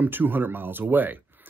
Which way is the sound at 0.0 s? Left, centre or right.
Right.